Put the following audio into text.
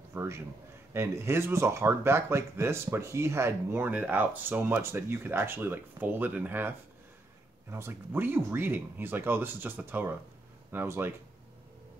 version. And his was a hardback like this, but he had worn it out so much that you could actually like fold it in half. And I was like, "What are you reading?" He's like, "Oh, this is just the Torah." And I was like,